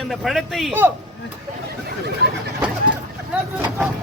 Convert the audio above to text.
அந்த பழத்தை.